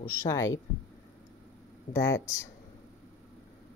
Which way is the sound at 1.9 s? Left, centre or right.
Centre.